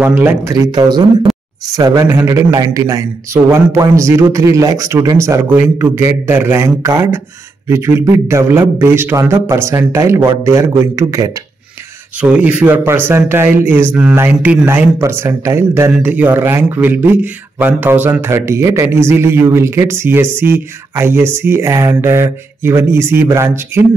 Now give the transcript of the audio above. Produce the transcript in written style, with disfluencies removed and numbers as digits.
1,03,799. So 1.03 lakh students are going to get the rank card, which will be developed based on the percentile what they are going to get. So if your percentile is 99 percentile, then your rank will be 1038, and easily you will get CSC, ISC and even EC branch in.